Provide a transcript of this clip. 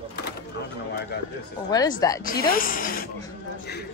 I don't know why I got this. What is that? Cheetos?